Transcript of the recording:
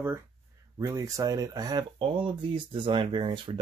Really excited. I have all of these design variants for